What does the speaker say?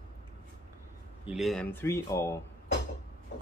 Elaine M3 or